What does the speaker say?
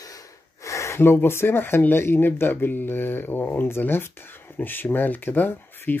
لو بصينا هنلاقي، نبدأ بال on the left، من الشمال كده، في.